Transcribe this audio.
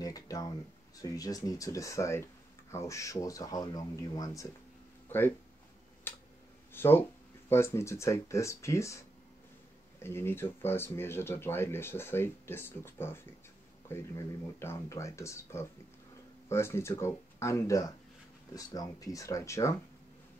Neck down. So you just need to decide how short or how long do you want it. Okay, so you first need to take this piece and you need to first measure it right. Let's just say this looks perfect. Okay, maybe more down, right, this is perfect. First need to go under this long piece right here.